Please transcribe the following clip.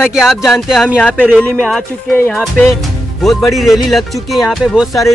कि आप जानते हैं हम यहाँ पे रैली में आ चुके हैं। यहाँ पे बहुत बड़ी रैली लग चुकी है। यहाँ पे बहुत सारे।